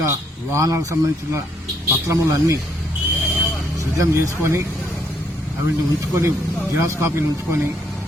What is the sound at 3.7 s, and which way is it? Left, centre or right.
Speech, right.